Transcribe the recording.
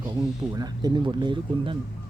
ของหลวงปู่นะเต็มไปหมดเลยทุกคนท่าน